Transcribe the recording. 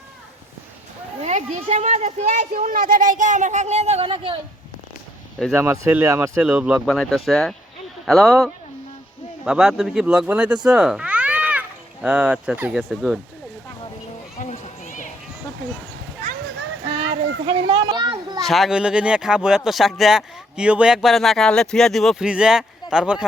এই যে আমার ছেলেও ব্লগ বানাইতেছে। হ্যালো বাবা, তুমি কি ব্লগ বানাইতেছ? আচ্ছা ঠিক আছে, গুড। শাক হইলকে নিয়ে খাবো, এত শাক দেয়া কি হবো, একবারে না খাওয়ালে থুইয়া দিব ফ্রিজে, তারপর।